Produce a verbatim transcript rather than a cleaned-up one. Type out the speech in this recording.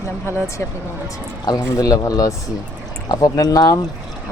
ভালো আছি, আপনি কেমন আছেন? আলহামদুলিল্লাহ ভালো আছি। আপু, আপনার নাম?